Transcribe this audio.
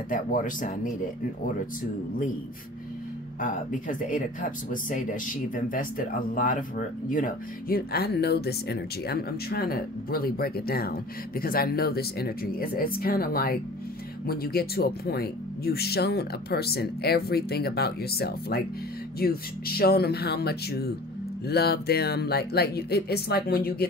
That water sign needed in order to leave. Because the Eight of Cups would say that she's invested a lot of her, I know this energy. I'm trying to really break it down because I know this energy. It's kind of like when you get to a point, you've shown a person everything about yourself. Like you've shown them how much you love them. It's like when you get